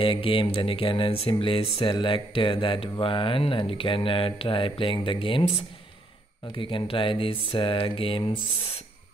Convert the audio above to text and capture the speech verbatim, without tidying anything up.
A game, then you can uh, simply select uh, that one and you can uh, try playing the games. Okay, you can try these uh, games.